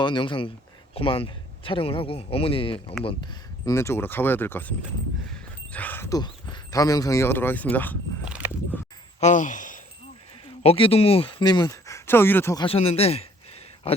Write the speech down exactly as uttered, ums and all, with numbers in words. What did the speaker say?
영상 그만 촬영을 하고 어머니 한번 있는 쪽으로 가봐야 될 것 같습니다. 자, 또 다음 영상 이어가도록 하겠습니다. 아, 어깨 동무님은 저 위로 더 가셨는데.